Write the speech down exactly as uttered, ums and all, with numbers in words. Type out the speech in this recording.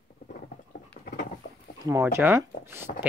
Mojo, stay.